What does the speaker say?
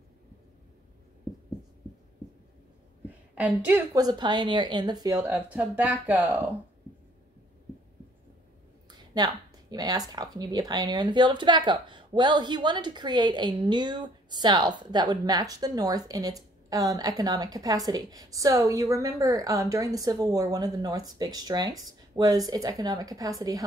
And Duke was a pioneer in the field of tobacco. Now, you may ask, how can you be a pioneer in the field of tobacco? Well, he wanted to create a new South that would match the North in its economic capacity. So you remember during the Civil War, one of the North's big strengths was its economic capacity.